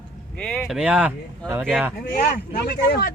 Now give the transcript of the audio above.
Okay. Sabi ya. Salamat ya. Ay, ya, naman kayo.